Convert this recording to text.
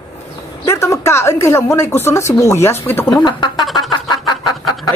Diri ta magkaon kay hilamon ay gusto na sibuyas pa kita kuno na.